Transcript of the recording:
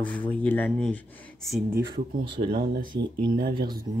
Vous voyez la neige, c'est des flocons cela. Là, c'est une averse de